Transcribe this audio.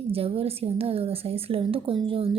ஜவ்வரிசி வந்து அதோடய சைஸ்லேருந்து கொஞ்சம் வந்து.